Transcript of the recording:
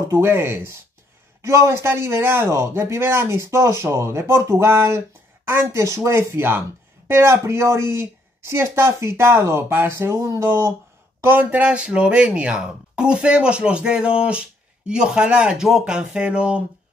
Portugués. Joao está liberado del primer amistoso de Portugal ante Suecia, pero a priori sí está citado para el segundo contra Eslovenia. Crucemos los dedos y ojalá Joao Cancelo.